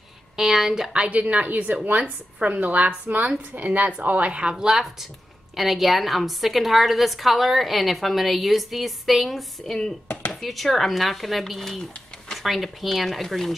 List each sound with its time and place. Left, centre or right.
0.4 s a woman's voice: centre
1.0 s a woman's voice: right
5.6 s a woman's voice: centre